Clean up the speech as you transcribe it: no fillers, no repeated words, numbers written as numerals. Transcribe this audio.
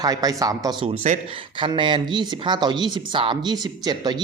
ทยไป 3-0 เซต คะแนน 25-23 27 ต่อ